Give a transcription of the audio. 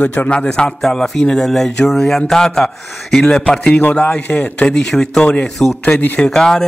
Giornate esatte alla fine del girone di andata, il Partinico Dace 13 vittorie su 13 gare.